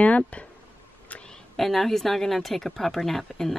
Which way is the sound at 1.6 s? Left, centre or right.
Centre.